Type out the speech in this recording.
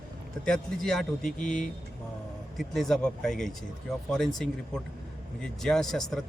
तर त्यातली जी अट होती की तिथले जबाब काय घ्यायचे किंवा फॉरेन्सिक रिपोर्ट, म्हणजे ज्या शास्त्रात.